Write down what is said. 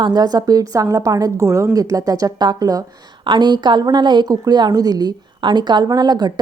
तांदळाचा पीठ चांगला पाण्यात घोळवून घेतला, त्याच्यात टाकलं आणि कालवणाला एक उकळी आणू दिली आणि कालवणाला घट्ट.